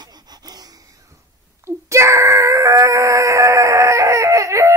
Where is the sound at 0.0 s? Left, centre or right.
Right.